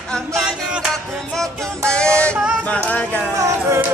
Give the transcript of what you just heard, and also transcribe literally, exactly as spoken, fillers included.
My girl, my girl.